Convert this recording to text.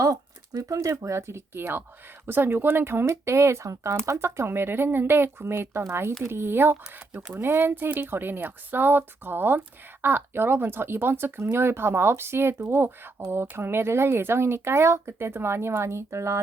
물품들 보여드릴게요. 우선 요거는 경매 때 잠깐 반짝 경매를 했는데 구매했던 아이들이에요. 요거는 체리 거래 내역서 2건. 아, 여러분 저 이번 주 금요일 밤 9시에도 경매를 할 예정이니까요. 그때도 많이 많이 놀러와.